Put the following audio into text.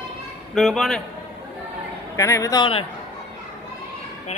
Được con này. Cái này mới to này.